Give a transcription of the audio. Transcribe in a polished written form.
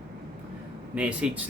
Message.